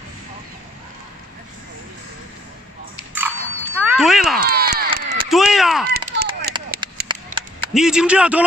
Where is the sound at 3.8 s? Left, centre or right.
Centre.